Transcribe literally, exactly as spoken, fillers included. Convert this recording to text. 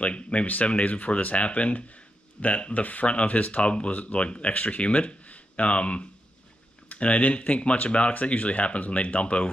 Like maybe seven days before this happened, that the front of his tub was like extra humid. Um, and I didn't think much about it because that usually happens when they dump over.